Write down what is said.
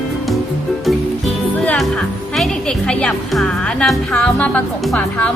ผีเสื้อค่ะ ให้เด็กๆขยับขานำเท้ามาประกบฝ่าเท้า